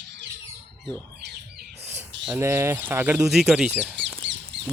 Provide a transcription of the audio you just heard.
જુઓ, અને આગળ દૂધી કરી છે.